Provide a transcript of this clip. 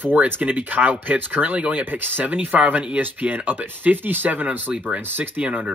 It's going to be Kyle Pitts, currently going at pick 75 on ESPN, up at 57 on Sleeper, and 60 on Under.